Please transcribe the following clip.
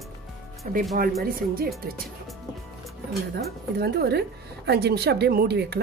அப்படியே பால் மாதிரி செஞ்சு எடுத்து வச்சிடலாம். அவ்வளோதான். இது வந்து ஒரு 5 நிமிஷம் அப்படியே மூடி வைக்கலாம்.